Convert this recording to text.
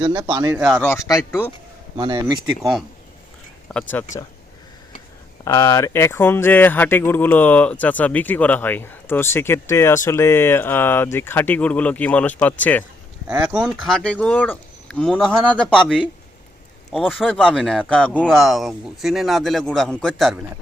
জন্য পানির রসটা একটু মানে মিষ্টি কম। আচ্ছা আচ্ছা। আর এখন যে হাটে গুড়গুলো চাচা বিক্রি করা হয়, তো সেক্ষেত্রে আসলে যে খাঁটি গুড়গুলো কি মানুষ পাচ্ছে? এখন খাঁটি গুড় মনে হয় না যে পাবি, অবশ্যই পাবি না। গুড় চিনি না দিলে গুড় এখন করতে পারবি না।